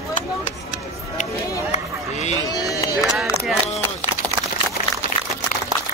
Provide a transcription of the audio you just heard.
Sí. Gracias.